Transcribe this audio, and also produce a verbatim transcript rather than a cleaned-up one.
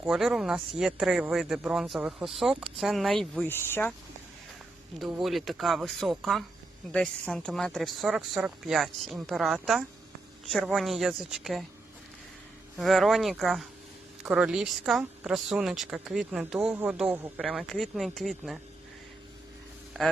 Кольору. У нас є три види бронзових осок. Це найвища, доволі така висока, десь сантиметрів сорок-сорок п'ять. Імперата, червоні язички. Вероніка королівська, красунечка, квітне довго-довго, прямо квітне і квітне.